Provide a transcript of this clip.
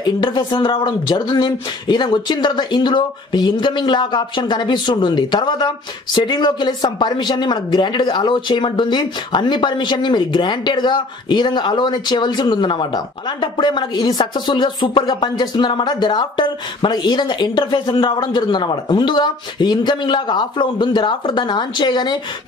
Interface అనేది రావడం జరుగుతుంది. ఈ విధంగా వచ్చిన తర్వాత ఇందులో incoming lock option కనిపిస్తుంటుంది. తర్వాత సెట్టింగ్ లోకి వెళ్ళి సమ్ పర్మిషన్ ని మనకు గ్రాంటెడ్ గా అలో చేయమంటుంది. అన్ని పర్మిషన్ ని మీరు గ్రాంటెడ్ గా ఈ విధంగా అలో అనేది చేయవలసి ఉంటుంది అనమాట. అలాంటప్పుడే మనకి ఇది సక్సెస్ఫుల్ గా సూపర్ గా పనిచేస్తుంది అనమాట. There after మనకి ఈ విధంగా ఇంటర్ఫేస్ అని రావడం జరుగుతుంది అనమాట. ముందుగా incoming lock of లో ఉంటుంది. There after దాన్ని ఆన్ చేయగానే